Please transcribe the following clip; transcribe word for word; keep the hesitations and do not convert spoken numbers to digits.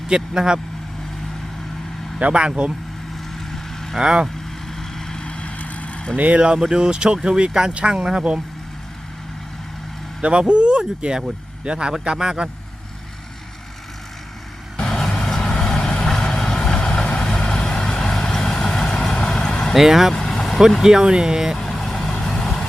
เจ็ดนะครับ แถวบ้านผม เอา วันนี้เรามาดูโชคทวีการช่างนะครับผม แต่ว่าพูดอยู่แก่พุ่นเดี๋ยวถ่ายมันกลับมาก่อน นี่นะครับ คนเกี่ยวนี่